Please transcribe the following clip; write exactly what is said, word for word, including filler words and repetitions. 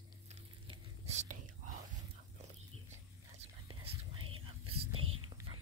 Stay off of the leaves. That's my best way of staying from.